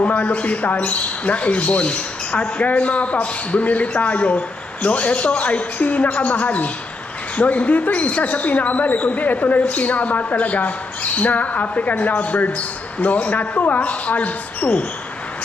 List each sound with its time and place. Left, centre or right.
0.0 s speech: left